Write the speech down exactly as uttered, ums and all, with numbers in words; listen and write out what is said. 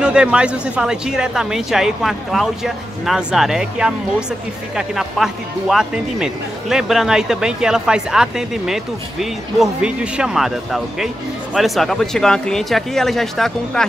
No demais, você fala diretamente aí com a Cláudia Nazaré, que é a moça que fica aqui na parte do atendimento. Lembrando aí também que ela faz atendimento vi- por videochamada, tá ok? Olha só, acabou de chegar uma cliente aqui e ela já está com o carrinho.